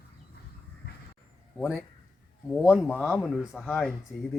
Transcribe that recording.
മോനെ, മോൻ മാമനൊരു സഹായം ചെയ്ത്.